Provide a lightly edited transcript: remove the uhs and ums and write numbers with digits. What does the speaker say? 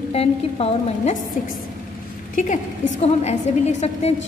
10 की पावर -6। ठीक है, इसको हम ऐसे भी लिख सकते हैं।